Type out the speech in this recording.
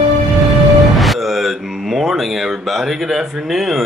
Good morning, everybody. Good afternoon.